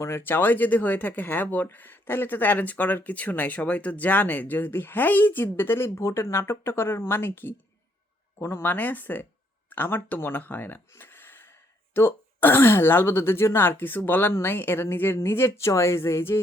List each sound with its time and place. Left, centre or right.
0.0 s speech: left